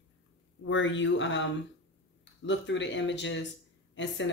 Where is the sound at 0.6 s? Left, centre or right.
Left.